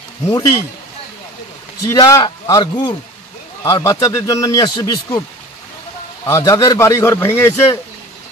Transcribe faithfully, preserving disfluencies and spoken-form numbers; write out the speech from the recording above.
মুড়ি, চিরা আর গুড়, আর বাচ্চাদের জন্য নিয়ে আসছে বিস্কুট। আর যাদের বাড়িঘর ভেঙে গেছে।